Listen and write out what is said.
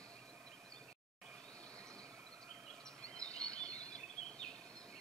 (no speech)